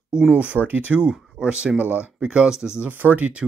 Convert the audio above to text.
Uno 32 or similar, because this is a 32